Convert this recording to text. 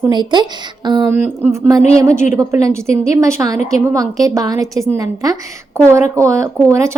అయితే మను ఏమో జీడిపప్పులు నంచుతుంది, మా షానుకేమో వంకాయ బాగా నచ్చేసిందంట. కూర.